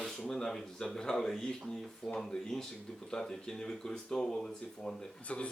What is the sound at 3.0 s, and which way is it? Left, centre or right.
Speech, centre.